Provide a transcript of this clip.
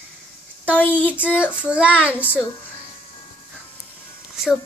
Toizu fulan su.